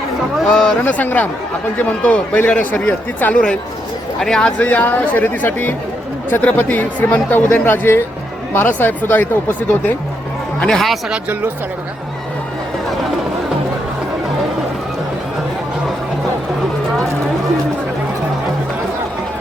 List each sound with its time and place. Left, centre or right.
0.3 s a man's voice: centre
0.8 s speech: left
4.6 s speech: left
10.6 s a man's voice: centre